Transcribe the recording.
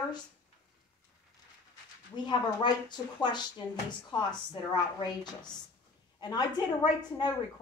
We have a right to question these costs that are outrageous. And I did a right to know request.